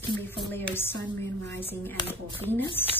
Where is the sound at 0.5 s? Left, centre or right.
Centre.